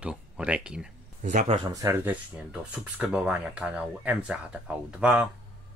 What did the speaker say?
Tu Rekin. Zapraszam serdecznie do subskrybowania kanału MCHTV2.